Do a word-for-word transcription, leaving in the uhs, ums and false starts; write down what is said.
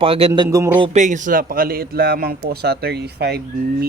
Napakagandang gumroofing, napakaliit lamang po sa thirty-five.